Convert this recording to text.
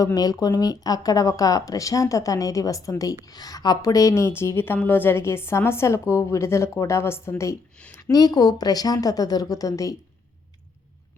మేల్కొని అక్కడ ఒక ప్రశాంతత అనేది వస్తుంది. అప్పుడే నీ జీవితంలో జరిగే సమస్యలకు విడుదల కూడా వస్తుంది. నీకు ప్రశాంతత దొరుకుతుంది.